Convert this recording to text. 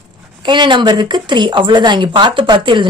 என்ன நம்பர் இருக்கு? 3. அவ்வளவுதான். இங்க பார்த்து பார்த்து எழுதணும்.